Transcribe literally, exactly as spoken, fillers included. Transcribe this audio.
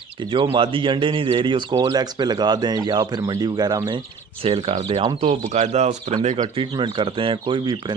कि जो मादी अंडे नहीं दे रही उसको O L x पे लगा दें या फिर मंडी वगैरह में सेल कर दें। हम तो बाकायदा उस परिंदे का ट्रीटमेंट करते हैं, कोई भी परिंदा।